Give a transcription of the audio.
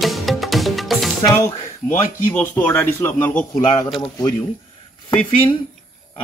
চাওক, মই কি বস্তু অৰ্ডাৰ দিছিলোঁ আপোনালোকক খোলাৰ আগতে মই কৈ দিওঁ। ফিফিন।